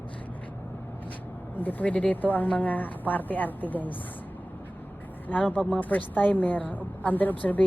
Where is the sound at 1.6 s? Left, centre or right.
Left.